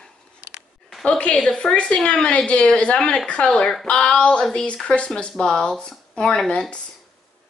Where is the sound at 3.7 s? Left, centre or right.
Centre.